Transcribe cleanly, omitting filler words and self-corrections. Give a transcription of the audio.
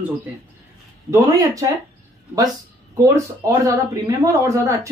होते हैं। दोनों ही अच्छा है, बस कोर्स और ज्यादा प्रीमियम और ज्यादा अच्छे।